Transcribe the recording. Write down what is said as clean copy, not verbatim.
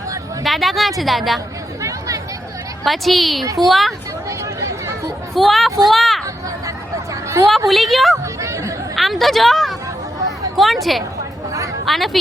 દાદા ક્યાં છે દાદા? પછી ફુવા, ફુવા, ફુવા, ફુવા ભૂલી ગયો? આમ તો જો, કોણ છે? અને.